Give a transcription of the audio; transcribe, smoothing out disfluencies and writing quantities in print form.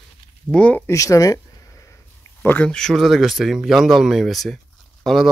Bu işlemi bakın şurada da göstereyim. Yandal meyvesi, ana